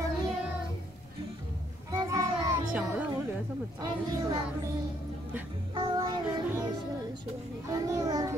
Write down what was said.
想不到我女儿这么早就出来了。